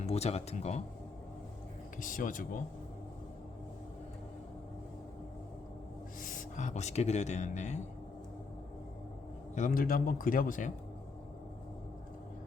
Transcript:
모자 같은 거 이렇게 씌워주고. 아, 멋있게 그려야 되는데 여러분들도 한번 그려보세요.